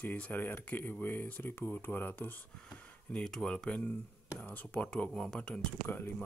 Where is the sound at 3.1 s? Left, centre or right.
Centre.